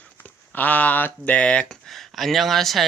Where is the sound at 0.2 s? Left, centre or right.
Left.